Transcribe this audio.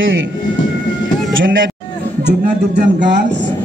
Junior division girls.